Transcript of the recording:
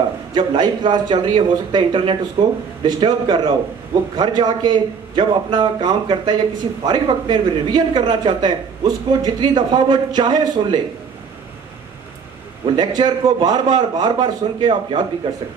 जब live class चल रही है, हो सकता है इंटरनेट उसको डिस्टर्ब कर रहा हो, वो घर जाके जब अपना काम करता है या किसी फारिग वक्त में रिवीजन करना चाहता है, उसको जितनी दफ़ा वो चाहे सुन ले, वो लेक्चर को बार बार बार बार सुन के आप याद भी कर सकते।